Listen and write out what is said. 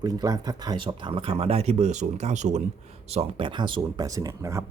กลิ้งกลางทักทายสอบถามราคามาได้ที่เบอร์ 090 2850841 นะครับ